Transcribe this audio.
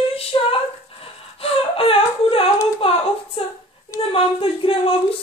Šák. A já chudá hloupá ovce, nemám teď kde hlavu.